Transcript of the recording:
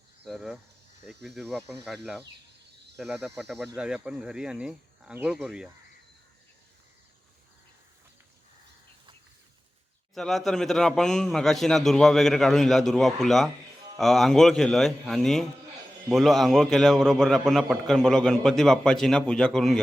तर 21 दुर्वा आपण काढला. चला आता पटापट जाऊया आपण घरी आणि आंघोळ करूया. चला तर मित्रांनो, आपण मगाशी ना दुर्वा वगैरे काढून दिला, दुर्वा फुला आंघोळ केलं आहे आणि बोलो आंघोळ केल्याबरोबर आपण ना पटकन बोलो गणपती बाप्पाची ना पूजा करून घेऊ.